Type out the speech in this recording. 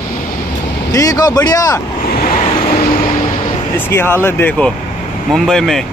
ठीक हो, बढ़िया। इसकी हालत देखो मुंबई में।